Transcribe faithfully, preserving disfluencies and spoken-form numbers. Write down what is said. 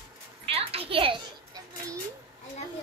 I don't like it. I love you.